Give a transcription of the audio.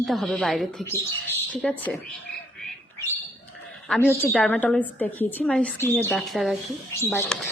হবে বাইরে থেকে, ঠিক আছে। আমি হচ্ছে ডার্মাটোলজিস্ট দেখিয়েছি, মানে স্কিনের ডাক্তার আর কি, বাট।